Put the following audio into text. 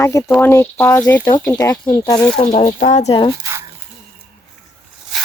আগে তো অনেক পাওয়া যেত, কিন্তু এখন তার ওরকম ভাবে পাওয়া যায় না।